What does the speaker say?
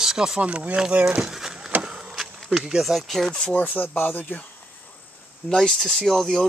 Scuff on the wheel there. We could get that cared for if that bothered you. Nice to see all the